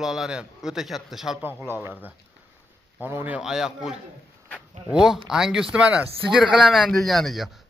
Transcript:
Quloqlari ham o'ta katta, shalpon quloqlarda. Mana uni ham oyoq qo'l. O, angusti mana sigir qilaman deganiga.